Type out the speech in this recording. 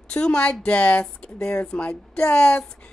to my desk. There's my desk.